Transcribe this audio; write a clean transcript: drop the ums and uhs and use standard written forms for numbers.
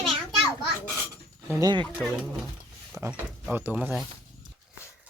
แม่ของเจ้าบ่ นี่ได้ตัวนี้ เอาตัวมาใส่